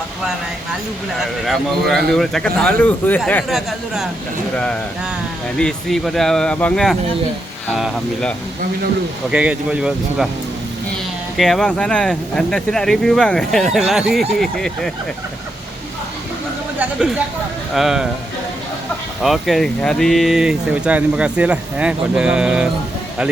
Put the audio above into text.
Akbar, malu pula. Ramai orang malu, cakap tak malu. Kak Zura, Kak Zura. Kak Zura. Nah. Ini isteri pada abang ya. Ya. Alhamdulillah. Bang minum dulu. Okey, cuba cuba bismillah. Okey abang sana, anda saya nak review bang. Lari. Semua tak kena cakap. Okey, hari saya ucapkan terima kasih lah pada ahli.